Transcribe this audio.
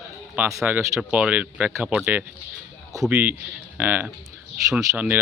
5 আগস্টের পরের প্রেক্ষাপটে খুবই শুনশান।